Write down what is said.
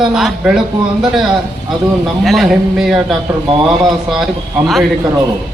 ಬೆಳಕು ಅಂದರೆ ಅದು ನಮ್ಮ ಹೆಮ್ಮೆಯ ಡಾಕ್ಟರ್ ಬಾಬಾ ಸಾಹೇಬ್ ಅಂಬೇಡ್ಕರ್ ಅವರು.